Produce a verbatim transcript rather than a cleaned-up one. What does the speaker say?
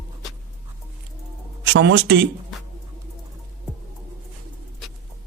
সমষ্টি।